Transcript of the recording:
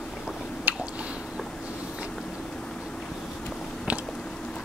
(no speech)